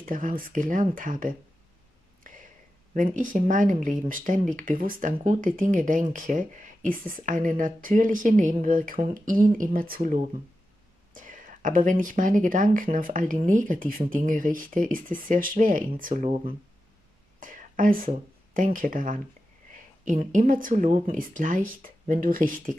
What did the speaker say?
Daraus gelernt habe. Wenn ich in meinem Leben ständig bewusst an gute Dinge denke, ist es eine natürliche Nebenwirkung, ihn immer zu loben. Aber wenn ich meine Gedanken auf all die negativen Dinge richte, ist es sehr schwer, ihn zu loben. Also, denke daran, ihn immer zu loben ist leicht, wenn du richtig